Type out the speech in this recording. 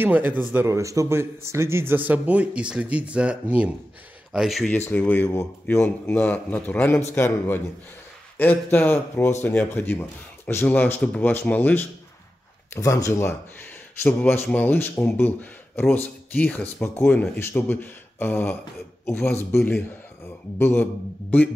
Это здоровье, чтобы следить за собой и следить за ним. А еще если вы его, и он на натуральном вскармливании, это просто необходимо. Желаю, чтобы ваш малыш, вам желаю, чтобы ваш малыш, он был, рос тихо, спокойно, и чтобы у вас были